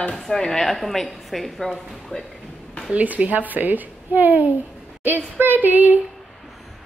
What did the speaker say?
So anyway, I can make food real quick. At least we have food. Yay! It's ready!